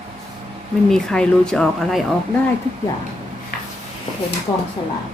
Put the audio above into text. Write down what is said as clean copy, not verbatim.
ไม่มีใครรู้จะออกอะไรออกได้ทุกอย่าง ผลกองสลาก